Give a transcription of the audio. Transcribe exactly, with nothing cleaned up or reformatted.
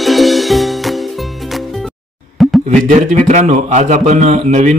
विद्यार्थी मित्रांनो, आज आपण नवीन.